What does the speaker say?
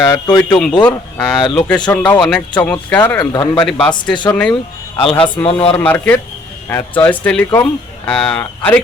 টইটুম্বুর। লোকেশনটাও অনেক চমৎকার। ধনবাড়ি বাস স্টেশনেই আলহাস Monowar market, choice telecom.